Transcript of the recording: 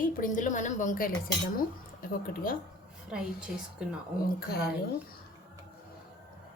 ఇప్పుడు ఇందులో మనం వంకాయలు వేసేద్దాము ఒక్కొక్కటిగా. ఫ్రై చేసుకున్న వంకాయలు.